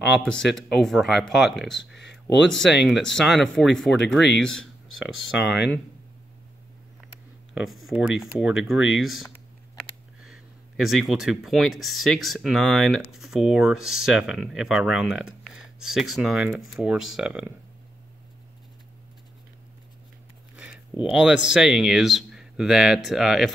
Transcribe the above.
Opposite over hypotenuse. Well, it's saying that sine of 44 degrees, so sine of 44 degrees is equal to 0.6947, if I round that, 6947. Well, all that's saying is that if